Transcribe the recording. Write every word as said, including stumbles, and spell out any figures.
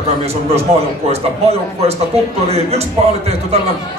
Mies on myös maajoukkueesta, maajoukkueesta tuttu, eli yksi maali tehty tällä.